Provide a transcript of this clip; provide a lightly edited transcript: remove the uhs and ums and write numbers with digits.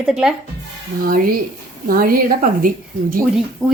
എടുത്തിട്ടില്ലേ? നാഴിയുടെ പകുതി ഉരി.